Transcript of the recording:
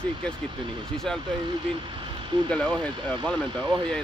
Keskitty niihin sisältöihin hyvin, kuuntele valmentajan ohjeita.